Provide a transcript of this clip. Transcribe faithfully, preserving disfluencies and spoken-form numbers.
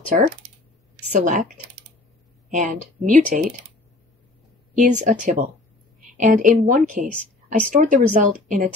Select, and mutate is a tibble. And in one case, I stored the result in a